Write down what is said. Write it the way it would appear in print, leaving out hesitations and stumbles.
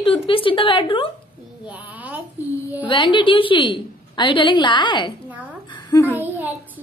Toothpaste in the bedroom? Yes. When did you see? Are you telling lie? No. I had.